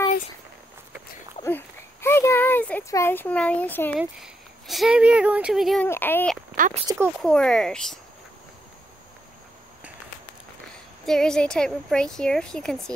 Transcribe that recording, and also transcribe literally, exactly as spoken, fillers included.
Guys. Hey guys, it's Riley from Riley and Shannon. Today we are going to be doing a obstacle course. There is a tightrope right here, if you can see.